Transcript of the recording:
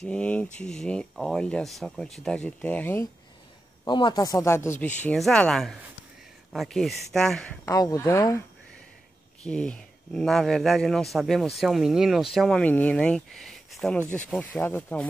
Gente, gente, olha só a quantidade de terra, hein? Vamos matar a saudade dos bichinhos. Olha lá. Aqui está algodão, que na verdade não sabemos se é um menino ou se é uma menina, hein? Estamos desconfiados que é um